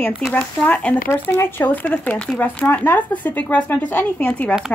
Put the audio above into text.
Fancy restaurant, and the first thing I chose for the fancy restaurant, not a specific restaurant, just any fancy restaurant.